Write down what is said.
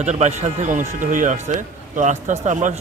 2022 সাল থেকে অনুষ্ঠিত হয়ে আসছে। তো আস্তে আস্তে আমরা